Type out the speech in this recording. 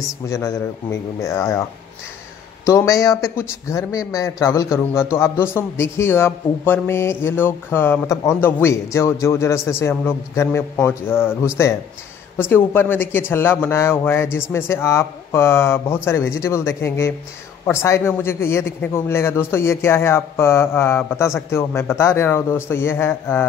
मुझे नज़र में आया। तो मैं यहाँ पे कुछ घर में मैं ट्रैवल करूँगा। तो आप दोस्तों देखिए, आप ऊपर में ये लोग मतलब on the way जो जो जो रास्ते से हम लोग घर में घुसते हैं उसके ऊपर में देखिए छल्ला बनाया हुआ है, जिसमें से आप बहुत सारे वेजिटेबल देखेंगे। और साइड में मुझे ये दिखने को मिलेगा दोस्तों, ये क्या है आप बता सकते हो? मैं बता रहा हूँ दोस्तों, ये है।